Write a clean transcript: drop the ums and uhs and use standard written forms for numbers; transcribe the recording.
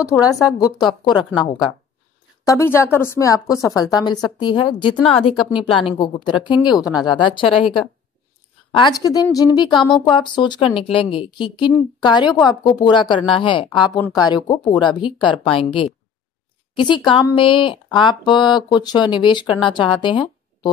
थोड़ा सा गुप्त आपको रखना होगा, तभी जाकर उसमें आपको सफलता मिल सकती है। जितना अधिक अपनी प्लानिंग को गुप्त रखेंगे उतना ज्यादा अच्छा रहेगा। आज के दिन जिन भी कामों को आप सोचकर निकलेंगे कि किन कार्यों को आपको पूरा करना है, आप उन कार्यों को पूरा भी कर पाएंगे। किसी काम में आप कुछ निवेश करना चाहते हैं तो